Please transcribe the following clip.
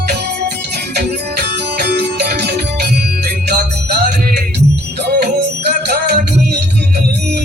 তারে নৌকা খানি।